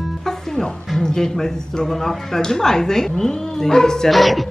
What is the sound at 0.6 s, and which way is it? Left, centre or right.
Speech, centre.